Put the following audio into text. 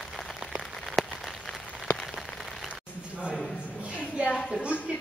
Ja.